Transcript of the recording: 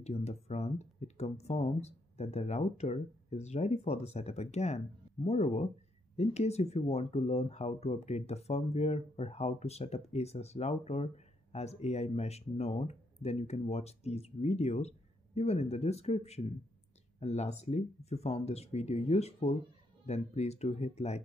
On the front, it confirms that the router is ready for the setup again. Moreover, in case if you want to learn how to update the firmware or how to set up ASUS router as AiMesh node, then you can watch these videos even in the description. And lastly, if you found this video useful, then please do hit like.